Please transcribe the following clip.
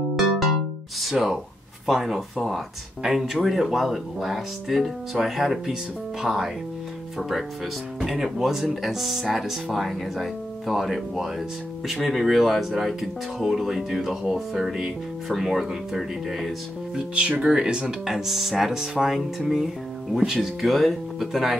So, final thoughts. I enjoyed it while it lasted, so I had a piece of pie for breakfast, and it wasn't as satisfying as I thought it was, which made me realize that I could totally do the Whole30 for more than 30 days. The sugar isn't as satisfying to me, which is good, but then I